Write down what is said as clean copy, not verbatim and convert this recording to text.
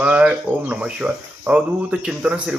ओम नमः शिवाय. अवधूत चिंतन श्री.